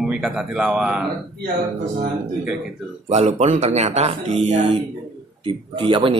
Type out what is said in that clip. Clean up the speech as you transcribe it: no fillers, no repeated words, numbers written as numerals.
Memikat hati lawan. Kayak gitu. Walaupun ternyata di apa ini?